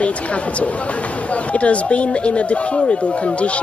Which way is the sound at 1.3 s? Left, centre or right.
Left.